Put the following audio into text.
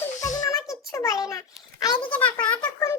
তজু মামা কিচ্ছু বলে না। আর এদিকে দেখো এতক্ষণ।